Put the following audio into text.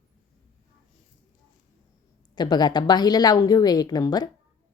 तर बघा, आता बाहीला लावून घेऊया एक नंबर.